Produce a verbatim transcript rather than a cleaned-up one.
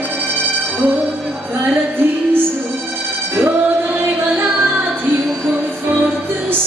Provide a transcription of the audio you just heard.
Oh paradiso, dona ai malati un conforto.